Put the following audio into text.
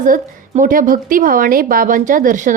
मोठ्या भक्तिभावाने बाबांच्या दर्शनाला.